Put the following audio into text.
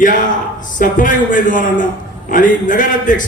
या 17 उमेदवारांना आणि नगराध्यक्ष.